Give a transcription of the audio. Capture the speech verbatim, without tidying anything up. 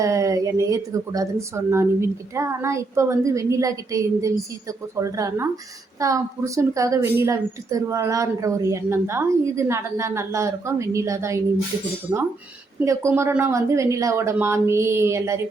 என்னை ஏற்றுக்க கூடாதுன்னு சொன்னான் நிவின் கிட்ட. ஆனால் இப்போ வந்து வெண்ணிலா கிட்ட இந்த விஷயத்த சொல்கிறான்னா தான் புருஷனுக்காக வெண்ணிலா விட்டு தருவாளான்ற ஒரு எண்ணம் தான். இது நடந்தால் நல்லா இருக்கும். வெண்ணிலா தான் இனி விட்டு கொடுக்கணும். இங்கே குமரனும் வந்து வெண்ணிலாவோட மாமி எல்லாரையும்.